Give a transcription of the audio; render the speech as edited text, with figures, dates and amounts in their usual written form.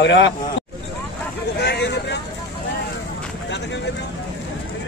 అవునా?